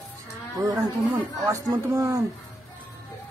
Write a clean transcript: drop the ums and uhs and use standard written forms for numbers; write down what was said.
Perang teman-teman, awas teman-teman.